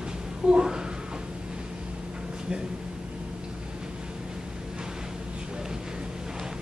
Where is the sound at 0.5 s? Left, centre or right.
Right.